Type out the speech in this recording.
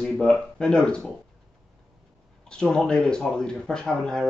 But they're noticeable. Still not nearly as hot as eating a fresh habanero.